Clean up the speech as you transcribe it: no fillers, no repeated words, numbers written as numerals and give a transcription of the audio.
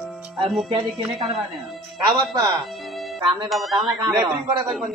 अरे मुखिया जी केने करवा दे? का बात बा? काम में बा, बताओ ना कहां। लेटरिन करे गइल।